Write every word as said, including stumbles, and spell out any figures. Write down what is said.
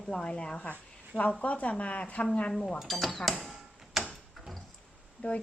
ร้อยแล้วค่ะ เราก็จะมาทำงานหมวกกันนะคะ โดย